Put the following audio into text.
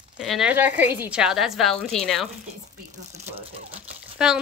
And there's our crazy child. That's Valentino. He's beating up the toilet paper.